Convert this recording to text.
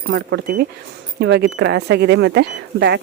ಮಾಡಿಕೊಡ್ತೀವಿ. ಇವಾಗ ಇದು ಕ್ರಾಸ್ ಆಗಿದೆ ಮತ್ತು ಬ್ಯಾಕ್.